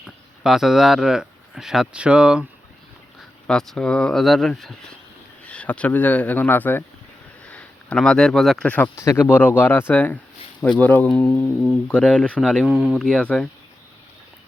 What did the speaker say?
5700, 5700 piece এখন আছে। আর আমাদের প্রজেক্টে সব থেকে বড় ঘর আছে, ওই বড় ঘরে হলো সোনালি মুরগি আছে।